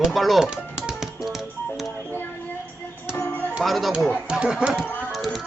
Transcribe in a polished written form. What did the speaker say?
너무 빨라. 빠르다고.